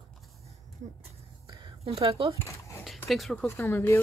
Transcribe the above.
One pack left. Thanks for clicking on the video.